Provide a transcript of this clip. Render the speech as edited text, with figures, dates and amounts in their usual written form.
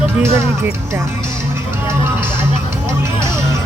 বিয়েবাড়ির গেটটা।